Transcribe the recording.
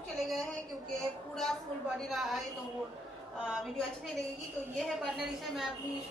चले गए हैं क्योंकि पूरा फुल बॉडी रहा है तो वो वीडियो अच्छी नहीं लगेगी। तो ये है पन्ना ऋषा, मैं अपनी।